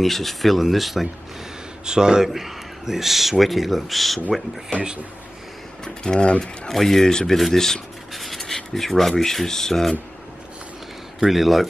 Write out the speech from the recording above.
Finishes filling this thing. So they're sweaty, look, sweating profusely. I use a bit of this rubbish, this really low.